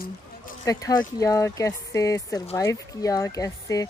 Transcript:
इकट्ठा किया, कैसे सरवाइव किया, कैसे।